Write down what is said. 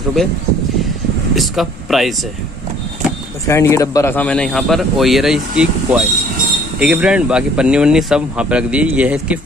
रुपये इसका प्राइस है। तो फ्रेंड ये डब्बा रखा मैंने यहाँ पर और ये रही इसकी कॉइल, ठीक है फ्रेंड। बाकी पन्नी वन्नी सब वहाँ पर रख दी। ये है इसकी।